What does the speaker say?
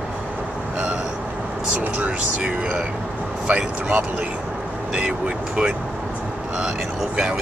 soldiers to fight at Thermopylae, they would put an old guy with